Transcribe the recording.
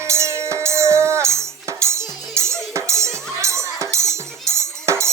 (no speech)